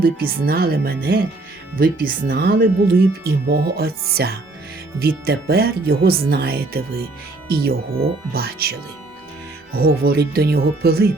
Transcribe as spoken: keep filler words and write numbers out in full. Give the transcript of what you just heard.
Ви пізнали мене, ви пізнали були б і мого Отця. Відтепер його знаєте ви і його бачили. Говорить до нього Пилип.